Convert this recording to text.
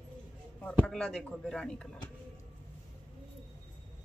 और अगला देखो बे रानी कलर।